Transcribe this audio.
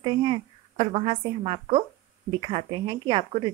हैं और वहाँ से हम आपको दिखाते हैं कि आपको।